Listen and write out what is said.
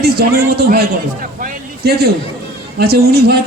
জমের মতো ভয় করো। কে কেউ? আচ্ছা, উনি ভয়।